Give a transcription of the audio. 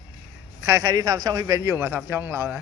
ใครที่ sub ช่องพี่เบนซ์อยู่มา sub ช่องเรานะ